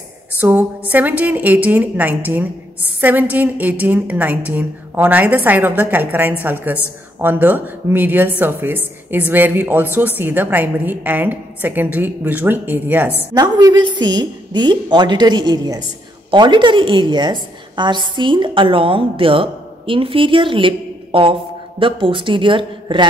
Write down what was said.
So 17, 18, 19, 17, 18, 19 on either side of the calcarine sulcus on the medial surface is where we also see the primary and secondary visual areas. Now we will see the auditory areas. Auditory areas are seen along the inferior lip of the posterior